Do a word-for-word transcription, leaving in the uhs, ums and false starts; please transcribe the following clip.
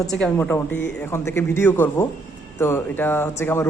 হচ্ছে কি আমি মোটামুটি এখন থেকে ভিডিও করব। তো এটা হচ্ছে কি আমার।